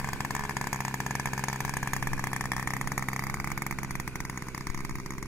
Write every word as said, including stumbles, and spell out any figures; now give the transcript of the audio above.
(no speech)